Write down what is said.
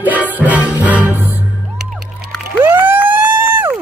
Des Wettkampfs.